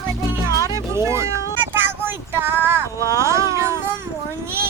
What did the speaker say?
아래 보세요. 타고 있다. 와. 이름은 뭐니?